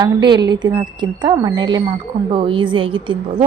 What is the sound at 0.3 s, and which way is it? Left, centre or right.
A woman's voice, centre.